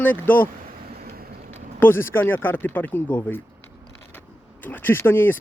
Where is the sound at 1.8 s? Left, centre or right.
Left.